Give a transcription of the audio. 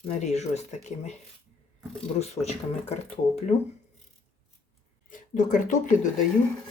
Наріжу ось такими брусочками картоплю. До картоплі додаю.